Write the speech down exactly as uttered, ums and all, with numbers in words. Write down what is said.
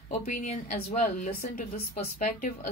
opinion as well. Listen to this perspective.